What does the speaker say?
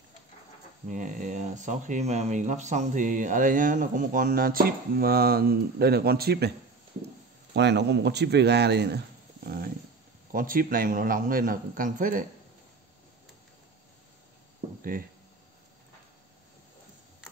Sau khi mà mình lắp xong thì ở đây nhá, nó có một con chip, đây là con chip này. Con này nó có một con chip Vega đây nữa. Đấy. Con chip này mà nó nóng lên là cũng căng phết đấy. Ok.